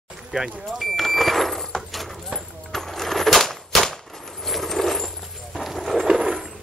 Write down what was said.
Behind you.